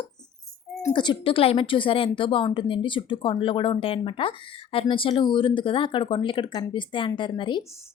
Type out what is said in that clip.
ఇంకా చుట్టూ క్లైమేట్ చూసారా, ఎంతో బాగుంటుందండి. చుట్టూ కొండలు కూడా ఉంటాయన్నమాట. అరుణాచలం ఊరుంది కదా, అక్కడ కొండలు ఇక్కడ కనిపిస్తాయి అంటారు మరి.